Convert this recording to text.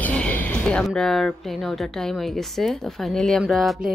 আমরার প্লেনো উঠার টাইম অই গেছে। তো ফাইনালি আমরা প্লেন